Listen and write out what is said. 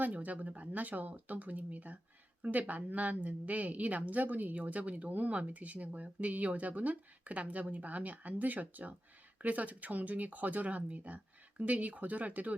여자분을 만나셨던 분입니다. 근데 만났는데 이 남자분이 이 여자분이 너무 마음에 드시는 거예요. 근데 이 여자분은 그 남자분이 마음에 안 드셨죠. 그래서 정중히 거절을 합니다. 근데 이 거절할 때도